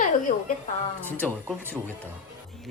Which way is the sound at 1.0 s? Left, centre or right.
Centre.